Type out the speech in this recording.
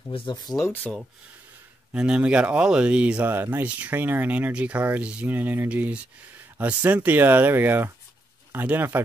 Was the Floatzel. And then we got all of these nice trainer and energy cards, unit energies. Cynthia, there we go. Identified.